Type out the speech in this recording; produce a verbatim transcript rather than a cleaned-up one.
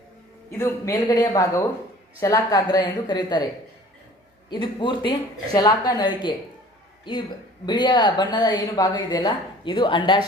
ಇದು ಮೇಲ್ಗಡೆಯ ಭಾಗವು ಶಲಾಕಾಗ್ರ ಎಂದು ಕರೆಯುತ್ತಾರೆ. ಇದು ಪೂರ್ತಿ ಶಲಾಕ ನಳಿಕೆ. ಈ ಬಿಳಿಯ ಬಣ್ಣದ ಏನು ಭಾಗ ಇದೆಯಲ್ಲ, ಇದು ಅಂಡಾಶಯ.